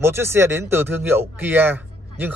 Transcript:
Một chiếc xe đến từ thương hiệu Kia nhưng.